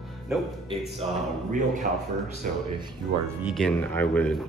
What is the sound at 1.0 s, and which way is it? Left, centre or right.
Speech, centre.